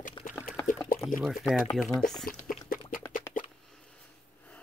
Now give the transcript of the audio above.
You are fabulous.